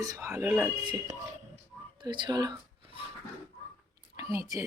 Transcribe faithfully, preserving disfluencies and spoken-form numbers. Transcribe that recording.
বেশ ভালো লাগছে। তো চলো নিচে।